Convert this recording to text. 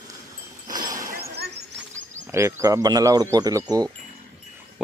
ఆ యొక్క బండలాగుడు పోటీలకు.